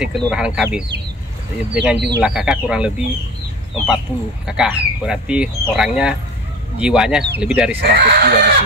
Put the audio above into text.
Kelurahan Kabik dengan jumlah KK kurang lebih 40 KK, berarti orangnya jiwanya lebih dari 100 jiwa di sini.